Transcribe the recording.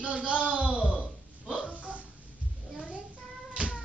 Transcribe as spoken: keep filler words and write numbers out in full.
ゴーゴー。ここ乗れた。